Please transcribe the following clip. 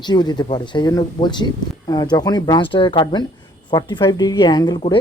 দিতে পারে। সেই জন্য বলছি, যখনই ব্রাঞ্চটাকে কাটবেন 45 ডিগ্রি অ্যাঙ্গেল করে।